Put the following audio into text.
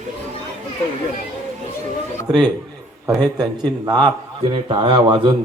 म्हात्रे हे त्यांची नात, तिने टाळ्या वाजून.